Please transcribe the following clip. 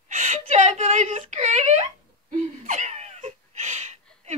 Chat that I just created.